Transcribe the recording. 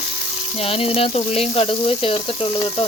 ഞാനിതിനകത്ത് ഉള്ളിയും കടുകുവേ ചേർത്തിട്ടുള്ളൂ കേട്ടോ.